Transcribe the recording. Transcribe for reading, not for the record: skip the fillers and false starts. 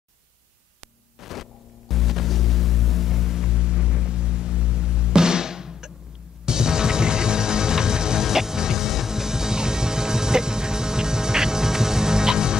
(no speech)